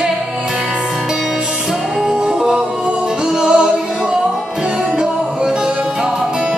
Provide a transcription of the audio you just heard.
So blow you op de Noorderkant.